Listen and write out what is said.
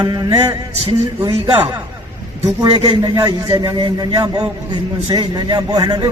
진의가 누구에게 있느냐, 이재명에 있느냐, 뭐 김문수에 있느냐, 뭐 하는데.